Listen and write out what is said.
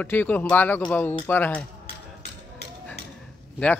ठीक बालक वो ऊपर है। देख।